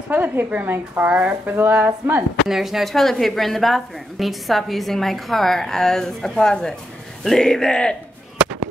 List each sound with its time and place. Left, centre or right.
0.1 s a woman's voice: right
1.5 s a sound: right
1.9 s speech: right
2.4 s speech: centre